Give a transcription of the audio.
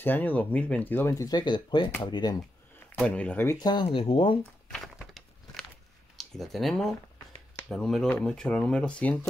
Año 2022-23, que después abriremos. Bueno, y la revista de Jugón, aquí la tenemos, la número, hemos hecho la número 100.